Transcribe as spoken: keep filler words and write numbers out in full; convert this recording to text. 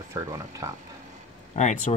The third one up top. All right, so we're